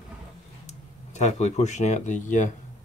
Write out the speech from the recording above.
Happily pushing out the